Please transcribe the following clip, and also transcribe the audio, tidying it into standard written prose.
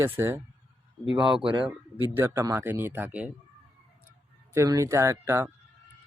গেছে, বিবাহ করে বৃদ্ধ একটা মাকে নিয়ে থাকে। ফ্যামিলিতে আর একটা।